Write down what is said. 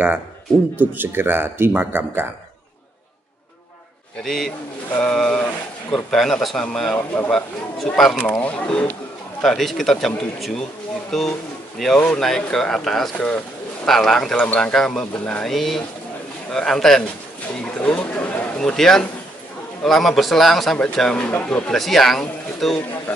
Untuk segera dimakamkan. Jadi korban atas nama Bapak Suparno itu tadi sekitar jam 7 itu beliau naik ke atas ke talang dalam rangka membenahi anten gitu. Kemudian lama berselang sampai jam 12 siang itu.